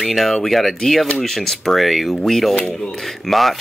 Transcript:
We got a De-Evolution Spray, Weedle, Mach.